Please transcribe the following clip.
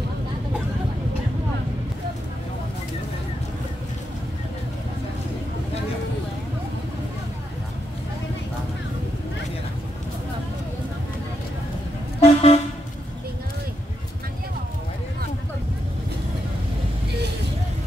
(no speech)